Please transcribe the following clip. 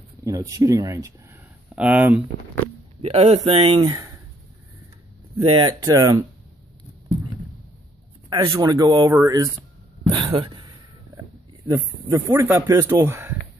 You know, shooting range. The other thing that I just want to go over is the 45 pistol.